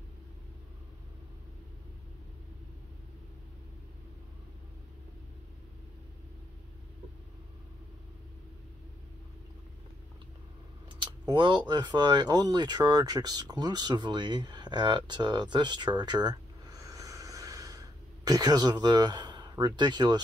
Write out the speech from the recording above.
Well, if I only charge exclusively at this charger, because of the ridiculous